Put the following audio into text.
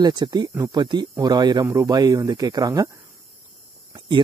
2,31,000 ரூபாயை வந்து கேட்குறாங்க.